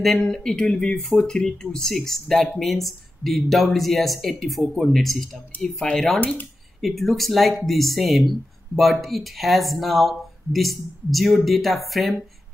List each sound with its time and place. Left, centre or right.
0.0 s speech: centre
6.1 s speech: left
6.8 s speech: centre